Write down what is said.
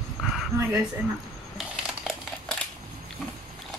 Nah guys, enak.